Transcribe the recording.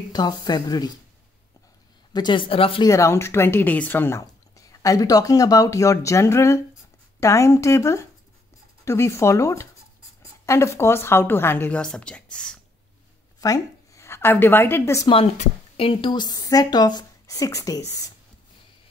8th of February, which is roughly around 20 days from now. I'll be talking about your general timetable to be followed and of course how to handle your subjects. Fine. I've divided this month into set of 6 days.